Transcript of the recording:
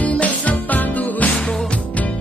Ng sapatos ko.